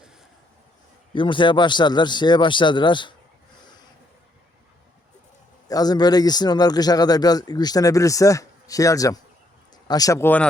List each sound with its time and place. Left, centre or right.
1.1 s a man's voice: centre
5.6 s a man's voice: centre